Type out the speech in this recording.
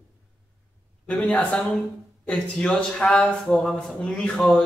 ببینی اصلا اون احتیاج هست واقعا، مثلا اونو می‌خوای.